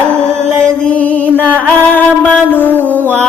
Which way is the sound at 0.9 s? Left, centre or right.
Left.